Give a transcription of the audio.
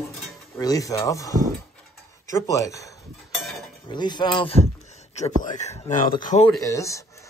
Relief valve, drip leg. Relief valve, drip leg. Now the code is